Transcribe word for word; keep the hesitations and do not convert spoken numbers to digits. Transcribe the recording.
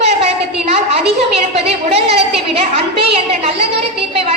பழக்கத்தினால் அதிகம் இழப்பது உடல் நலத்தை விட அன்பே என்ற நல்லதொரு தீர்ப்பை.